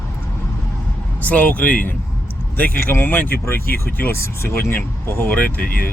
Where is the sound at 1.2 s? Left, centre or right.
Left.